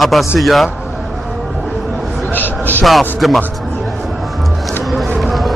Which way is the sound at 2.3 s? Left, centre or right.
Left.